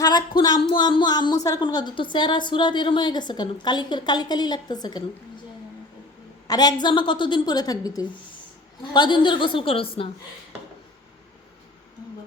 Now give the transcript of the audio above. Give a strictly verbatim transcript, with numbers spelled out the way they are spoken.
সারাক্ষণ আম্মু আম্মু আম্মু ছাড়া কোনো কথা। তো চেহারা সুরাত এরম হয়ে গেছে কেন? কালি কালি কালি লাগতেছে কেন? আর এক জামা কতদিন পরে থাকবি তুই? কয়দিন ধরে গোসল করস না?